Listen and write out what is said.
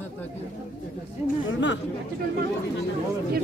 སྒྲོལ་མ།